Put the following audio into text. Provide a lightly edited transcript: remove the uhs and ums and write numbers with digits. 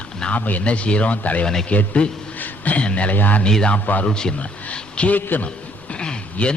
நாம என்ன செய்யறோம்? தலைவனை கேட்டு நிலையா நீதான் அருள் செய்யணும் கேட்கணும்.